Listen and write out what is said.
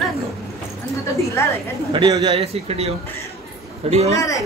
अंदर तो ढीला रहेगा। खड़ी हो जा, ऐसी खड़ी हो, खड़ी हो।